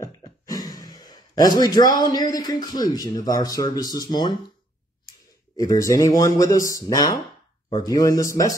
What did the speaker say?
As we draw near the conclusion of our service this morning, if there's anyone with us now or viewing this message,